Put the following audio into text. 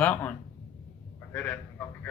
That one. I didn't. I don't care.